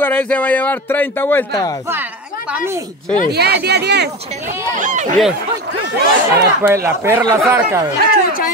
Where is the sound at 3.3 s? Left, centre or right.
Right.